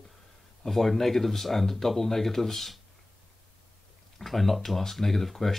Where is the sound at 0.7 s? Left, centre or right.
Centre.